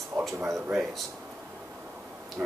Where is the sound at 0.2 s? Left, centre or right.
Right.